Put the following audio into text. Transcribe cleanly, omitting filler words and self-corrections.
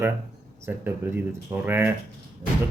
സെറ്റപ്പിൽ ചെയ്ത് കുറേ.